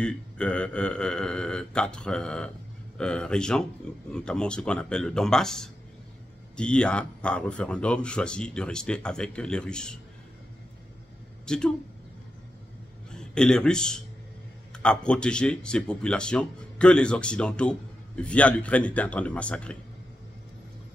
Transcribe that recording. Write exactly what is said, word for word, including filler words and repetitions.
Euh, euh, quatre euh, euh, régions, notamment ce qu'on appelle le Donbass, qui a, par référendum, choisi de rester avec les Russes. C'est tout. Et les Russes a protégé ces populations que les Occidentaux, via l'Ukraine, étaient en train de massacrer.